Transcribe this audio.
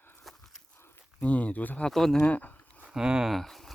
นี่ดูสภาพต้นนะฮะ